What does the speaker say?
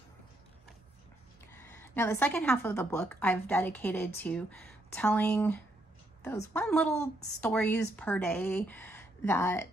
Now, the second half of the book I've dedicated to telling those one little stories per day that